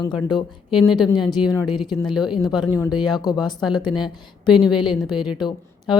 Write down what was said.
കണ്ടു. എന്നിട്ടും ഞാൻ ജീവനോടെ ഇരിക്കുന്നല്ലോ എന്ന് പറഞ്ഞുകൊണ്ട് യാക്കോബ് ആ സ്ഥലത്തിന് പെനുവേൽ എന്ന് പേരിട്ടു.